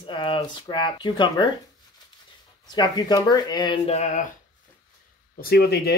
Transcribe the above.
Of scrap cucumber, and we'll see what they did.